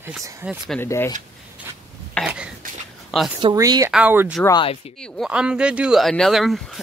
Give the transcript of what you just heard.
It's been a day. A 3-hour drive here. I'm gonna do another.